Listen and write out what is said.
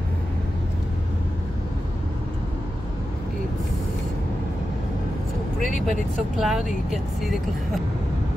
It's so pretty, but it's so cloudy, you can't see the clouds.